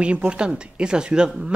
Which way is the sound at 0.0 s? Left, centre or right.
Right.